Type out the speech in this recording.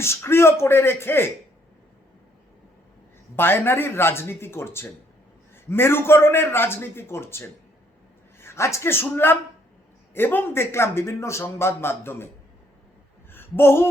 নিষ্ক্রিয় করে রেখে বাইনারির রাজনীতি করছেন, মেরুকরণের রাজনীতি করছেন। আজকে শুনলাম এবং দেখলাম বিভিন্ন সংবাদ মাধ্যমে বহু